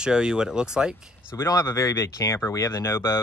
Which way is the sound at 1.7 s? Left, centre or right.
Left.